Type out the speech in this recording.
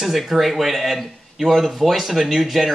This is a great way to end. You are the voice of a new generation.